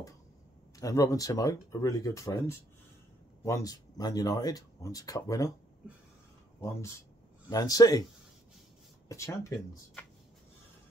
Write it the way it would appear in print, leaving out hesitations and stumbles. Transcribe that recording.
And Rob and Timo are really good friends. One's Man United, one's a cup winner, one's Man City, the champions.